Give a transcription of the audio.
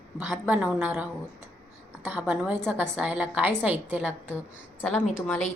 भात बनवणार आहोत. आता हा बनवायचा कसा, याला काय साहित्य लागतं, चला मी तुम्हाला.